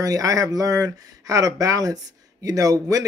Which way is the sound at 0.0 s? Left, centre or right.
Right.